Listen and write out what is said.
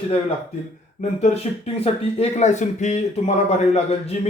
द्यावे लागतील. नंतर शिफ्टिंगसाठी एक लायसन फी तुम्हाला भरावी लागेल. जी मी